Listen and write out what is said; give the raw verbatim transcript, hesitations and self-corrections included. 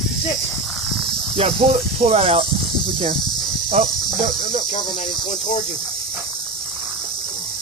Sit. Yeah, pull pull that out if we can. Oh, no, no, no. Careful, man. He's going towards you.